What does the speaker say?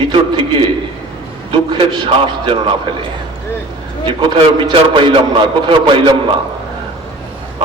ভিতর থেকে দুঃখের শ্বাস যেন না ফেলে, যে কোথাও বিচার পাইলাম না, কোথাও পাইলাম না।